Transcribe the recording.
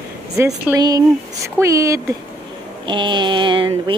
Sizzling squid. And we